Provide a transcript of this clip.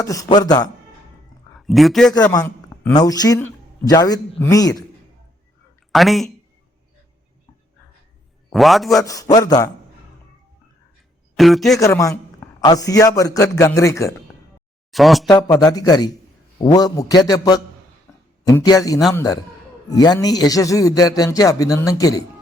स्पर्धा द्वितीय क्रमांक नौशीन जावेद मीर आणि वादविवाद स्पर्धा तृतीय क्रमांक आसिया बरकत गांगरेकर. संस्था पदाधिकारी व मुख्याध्यापक इम्तियाज इनामदार यांनी यशस्वी विद्यार्थ्यांचे अभिनंदन केले.